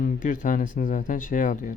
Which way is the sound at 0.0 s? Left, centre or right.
Left.